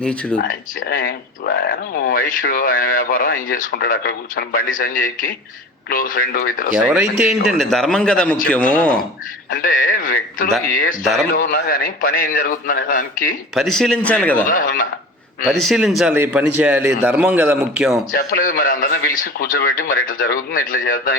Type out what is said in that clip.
నీచుడు. ఆయన వైశ్యుడు, ఆయన వ్యాపారం ఆయన చేసుకుంటాడు అక్కడ కూర్చొని. బండి సంజయ్కి క్లోజ్ ఫ్రెండ్ ఇద్దరు. ఎవరైతే ఏంటండి, ధర్మం కదా ముఖ్యము. అంటే వ్యక్తులు ఏ స్థాయిలో ఉన్నా కానీ పని ఏం జరుగుతుంది అనే దానికి పరిశీలించాలి కదా. ఉదాహరణ. పరిశీలించాలి, పని చేయాలి, ధర్మం కదా ముఖ్యం. చెప్పలేదు మరి, అందరినీ పిలిచి కూర్చోబెట్టి మరి ఇట్లా జరుగుతుంది, ఇట్లా చేద్దాం.